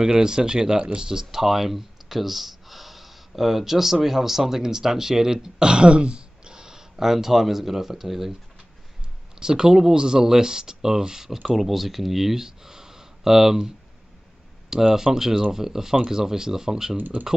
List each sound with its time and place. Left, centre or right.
0.0 s speech: centre
9.4 s speech: centre
14.7 s speech: centre
16.9 s speech: right